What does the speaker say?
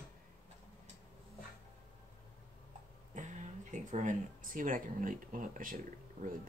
Think for a minute. See what I can really. Well, I should really.